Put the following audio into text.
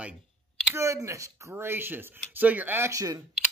My goodness gracious. So your action.